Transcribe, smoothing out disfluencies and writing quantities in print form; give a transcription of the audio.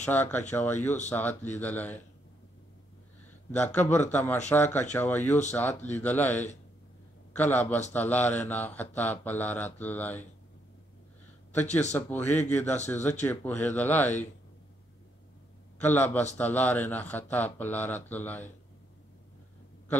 که چا وه يو ساعت لیدلی. دا کبر تماشا که چا وه يو ساعت لیدلی، کله به ستا لارې نه خطا په لاره تللی. ته چې څه پوهېږې داسې زه چې پوهېدلای، کله به ستا لارې نه خطا په لاره تللی.